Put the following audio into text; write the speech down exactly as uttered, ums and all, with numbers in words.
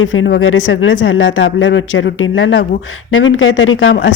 Tiffin वगैरे सगळं झालं. आता आपल्या रोजच्या रुटीनला लागू. नवीन काहीतरी काम.